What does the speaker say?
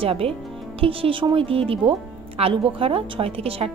যাবে, ঠিক সেই সময় দিয়ে দিব আলু বোখারা 6 থেকে 7।